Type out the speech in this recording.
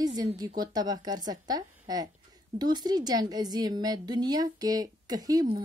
ज़िंदगी को तबाह कर सकता है। दूसरी जंग अजीम में दुनिया के कई।